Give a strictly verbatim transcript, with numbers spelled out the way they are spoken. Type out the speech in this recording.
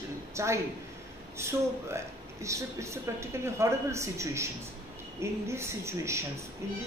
child. So uh, it's a, it's a practically horrible situations. In these situations, in this.